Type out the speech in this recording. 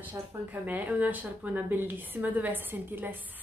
Sciarpa anche a me, è una sciarpona bellissima, dovesse sentirla.